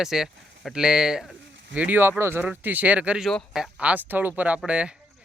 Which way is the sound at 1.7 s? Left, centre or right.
Right.